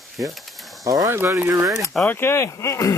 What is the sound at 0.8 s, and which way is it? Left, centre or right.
Speech, right.